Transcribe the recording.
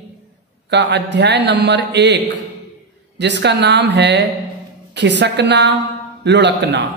का अध्याय नंबर 1, जिसका नाम है खिसकना लुढ़कना।